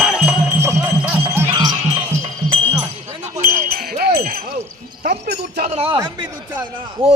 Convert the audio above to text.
தம்பி துச்சாதனா. தம்பி துச்சாதனா.